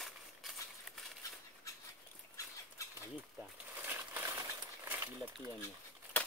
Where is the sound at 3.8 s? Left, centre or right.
Right.